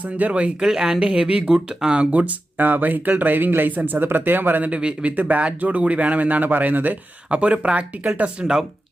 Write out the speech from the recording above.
Passenger vehicle and heavy goods vehicle driving licence, അത് പ്രത്യേകം പറയുന്നുണ്ട്, വിത്ത് ബാഡ്ജോട് കൂടി വേണമെന്നാണ് പറയുന്നത്. അപ്പോൾ ഒരു പ്രാക്ടിക്കൽ ടെസ്റ്റ് ഉണ്ടാവും.